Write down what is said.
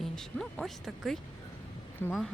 Інше. Ну, ось такий магазин.